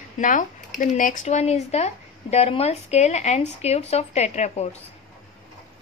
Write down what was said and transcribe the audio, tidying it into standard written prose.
Now the next one is the dermal scale and scutes of tetrapods.